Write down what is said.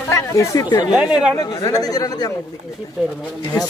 इसी पेड़ में। नहीं, रहने दीजिए, रहने दीजिए, रहने दीजिए। इसी पेड़ में।